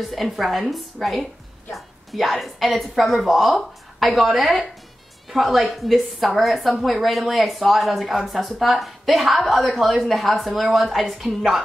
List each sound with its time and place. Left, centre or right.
0.1 s a woman's voice: centre